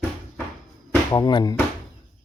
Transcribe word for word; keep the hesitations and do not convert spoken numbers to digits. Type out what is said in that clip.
ของเงิน